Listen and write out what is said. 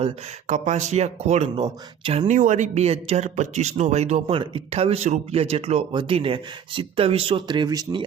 કપાસિયા ખોળનો જાન્યુઆરી 2025નો વાયદો પણ 28 રૂપિયા જેટલો વધીને 2723ની.